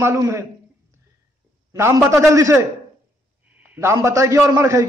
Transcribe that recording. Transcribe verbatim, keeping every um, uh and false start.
मालूम है। नाम बता जल्दी से, नाम बताएगी और मार खाएगी।